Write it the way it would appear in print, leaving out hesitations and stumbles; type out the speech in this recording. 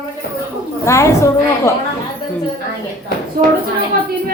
नाही, सोडू नको. सोडूच नको तीन.